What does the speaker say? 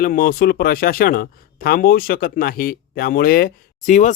महसूल प्रशासन थांबवू शकत नाही. त्यामुळे शिव.